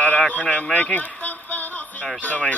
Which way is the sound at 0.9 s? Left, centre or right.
Left.